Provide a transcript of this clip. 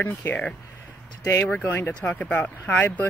Garden Care. Today we're going to talk about Highbush